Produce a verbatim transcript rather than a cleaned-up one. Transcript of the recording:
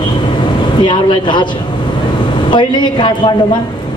यहाँहरूलाई थाहा छ, अहिले काठमाडौँमा।